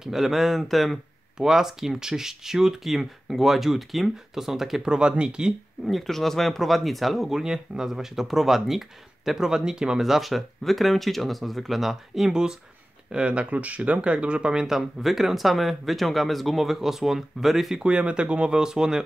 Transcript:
Takim elementem płaskim, czyściutkim, gładziutkim to są takie prowadniki. Niektórzy nazywają prowadnice, ale ogólnie nazywa się to prowadnik. Te prowadniki mamy zawsze wykręcić, one są zwykle na imbus, na klucz siódemka, jak dobrze pamiętam. Wykręcamy, wyciągamy z gumowych osłon, weryfikujemy te gumowe osłony.